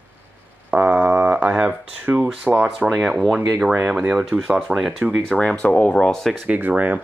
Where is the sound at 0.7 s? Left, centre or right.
Right.